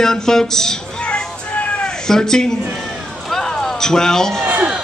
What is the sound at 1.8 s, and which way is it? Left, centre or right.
Cat, centre.